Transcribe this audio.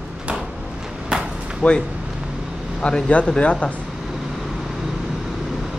Woi, ada yang jatuh dari atas.